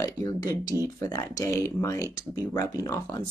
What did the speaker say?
your good deed for that day might be rubbing off on